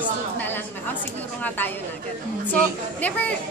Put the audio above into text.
Na lang na, oh, siguro nga tayo na, ganun. So, never,